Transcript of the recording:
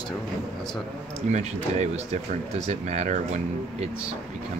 To, and that's it. You mentioned today was different. Does it matter when it's become